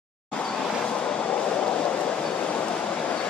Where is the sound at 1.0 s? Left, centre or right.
Left.